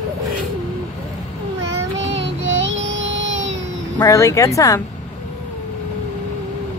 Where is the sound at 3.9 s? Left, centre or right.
Centre.